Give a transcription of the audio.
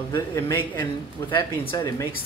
And with that being said, it makes